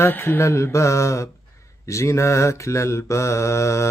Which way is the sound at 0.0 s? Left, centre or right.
Left.